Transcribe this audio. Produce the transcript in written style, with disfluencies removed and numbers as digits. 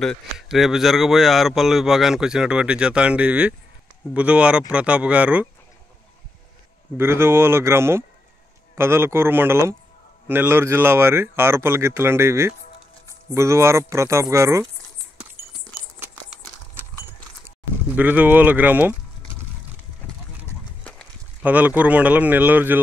రేపు జరగబోయే ఆరుపల్ల విభాగానికి వచ్చినటువంటి జత అండి ఇవి. బుధవారం ప్రతాప్ గారు, బిరుదువోలు గ్రామం, పొదలకూరు మండలం, నెల్లూరు జిల్లా వారి ఆరుపల్లి గిత్తలండి ఇవి. బుధవారం ప్రతాప్ గారు, బిరుదువోలు గ్రామం, పొదలకూరు మండలం, నెల్లూరు జిల్లా.